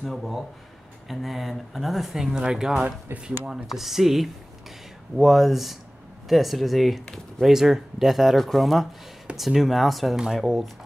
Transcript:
Snowball. And then another thing that I got, if you wanted to see, was this. It is a Razer DeathAdder Chroma. It's a new mouse rather than my old